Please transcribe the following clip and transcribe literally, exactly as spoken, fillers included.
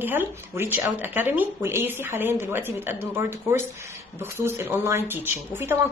Help و Reach Out Academy، وال AUC حاليا دلوقتي بتقدم برضه كورس بخصوص ال online teaching. وفي طبعا.